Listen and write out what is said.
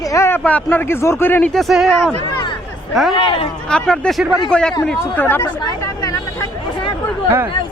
এই আপা, আপনার কি জোর করে নিতেছে এখন? হ্যাঁ, আপনার দেশের বাড়ি কই? এক মিনিট চুপ থাকেন। হ্যাঁ।